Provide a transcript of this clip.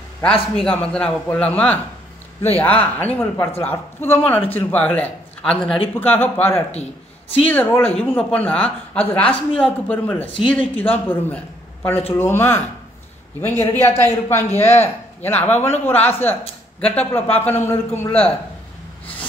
ராஷ்மிகா மந்தனாவை போடலாமா? இல்லையா? அனிமல் படத்தில் அற்புதமாக நடிச்சிருப்பாங்களே, அந்த நடிப்புக்காக பாராட்டி சீதை ரோலை இவங்க பண்ணால் அது ராஷ்மிகாவுக்கு பெருமை இல்லை, சீதைக்கு தான் பெருமை. பண்ண சொல்லுவோமா? இவங்க ரெடியாக தான் இருப்பாங்க. ஏன்னா அவனுக்கு ஒரு ஆசை, கெட்டப்பில் பார்க்கணும்னு இருக்கும்ல.